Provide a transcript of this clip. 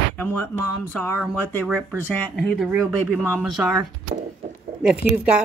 and what moms are and what they represent and who the real baby mamas are. If you've got